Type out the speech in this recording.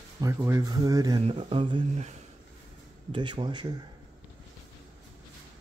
Microwave hood and oven, dishwasher.